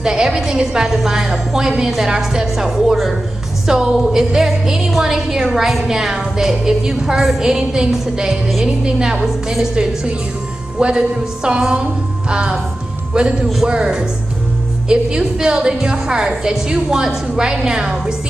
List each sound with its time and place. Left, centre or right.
0.0 s a woman's voice: centre
12.3 s music: centre
13.1 s a woman's voice: centre